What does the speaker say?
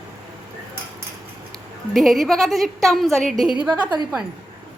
ढेरी बघा त्याची, टम झाली ढेरी बघा तरी पण.